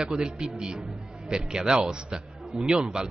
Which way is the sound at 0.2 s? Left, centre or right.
Centre.